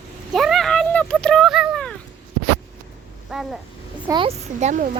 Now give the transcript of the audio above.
Я реально потрогала. Ладно, зараз йдемо.